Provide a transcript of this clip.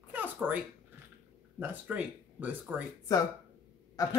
Kind of scrape. Not straight, but scrape. So I